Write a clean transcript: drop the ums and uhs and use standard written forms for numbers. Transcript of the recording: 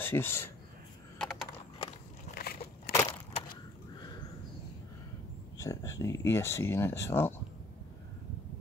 Celsius. Set the ESC in it as well.